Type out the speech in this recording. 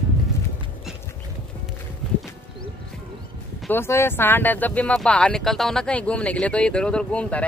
दोस्तों ये सांड है, जब भी मैं बाहर निकलता हूँ ना कहीं घूमने के लिए तो इधर उधर घूमता।